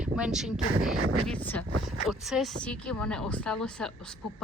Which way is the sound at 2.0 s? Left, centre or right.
Centre.